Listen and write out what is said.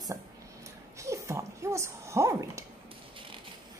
He thought he was horrid.